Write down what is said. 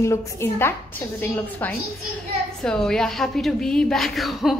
Looks intact, everything looks fine. So yeah, happy to be back home.